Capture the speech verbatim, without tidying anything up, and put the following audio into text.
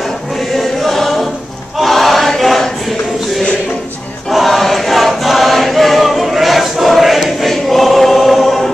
Rhythm, I got music, I got my girl, who could ask for anything more?